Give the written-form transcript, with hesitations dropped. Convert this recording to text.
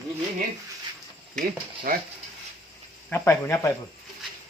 หนีหนีหนีหนีไป ยับไปพุ่นยับไปพุ่น